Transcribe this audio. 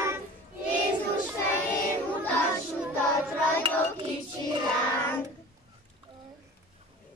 Jézus felé mutass utat, ragyog kicsi láng.